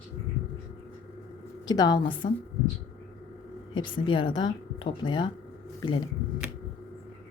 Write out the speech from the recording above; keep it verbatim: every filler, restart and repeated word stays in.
Ki dağılmasın. Hepsini bir arada toplayabilelim.